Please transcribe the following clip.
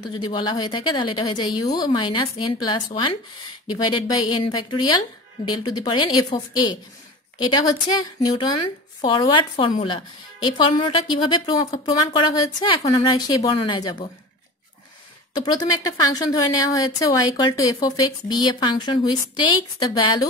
যদি বলা হয়ে থাকে, তাহলে এটা হয়ে যায় u minus n plus one divided by n factorial del to the power n f of a। এটা হচ্ছে Newton forward formula. এই ফর্মুলাটা কিভাবে প্রমাণ করা হয়েছে, এখন আমরা সেই বর্ণনায় যাব। তো প্রথমে একটা ফাংশন ধরে নেওয়া হয়েছে y equal to f of x, be a function which takes the value.